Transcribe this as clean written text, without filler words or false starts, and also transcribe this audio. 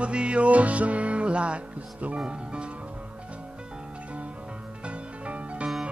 The ocean like a stone.